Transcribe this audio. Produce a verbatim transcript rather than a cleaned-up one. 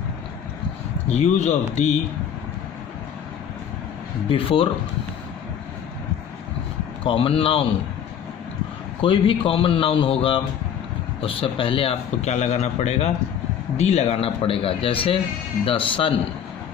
Use of the before common noun. कोई भी common noun होगा उससे पहले आपको क्या लगाना पड़ेगा? दी लगाना पड़ेगा। जैसे the sun.